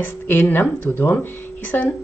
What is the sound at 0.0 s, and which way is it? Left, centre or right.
Speech, left.